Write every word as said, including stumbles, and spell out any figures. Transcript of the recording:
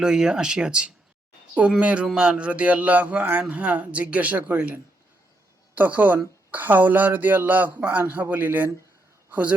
লইয়া আসিয়াছি। উম্মে রুমান রদিয়াল্লাহু আনহা জিজ্ঞাসা করিলেন। তখন খাওলা রদিয়াল্লাহু আনহা বলিলেন, হুজুর।